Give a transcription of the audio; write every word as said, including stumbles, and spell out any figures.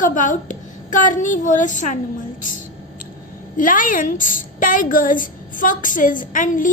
About carnivorous animals. Lions, tigers, foxes and